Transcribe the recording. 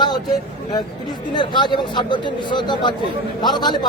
হচ্ছে 30 দিনের কাজ এবং 60% নিশ্চয়তা পাচ্ছে, তারা তাহলে।